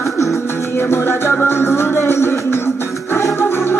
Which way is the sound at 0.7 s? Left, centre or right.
Left.